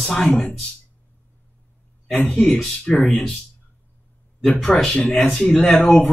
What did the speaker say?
Simons, and he experienced depression as he led over.